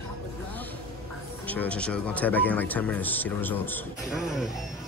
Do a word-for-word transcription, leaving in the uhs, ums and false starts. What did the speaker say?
Chill, chill, chill. We're gonna tap back in like ten minutes, see the results. Mm.